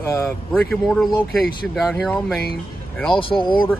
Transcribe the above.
Brick and mortar location down here on Main, and also order.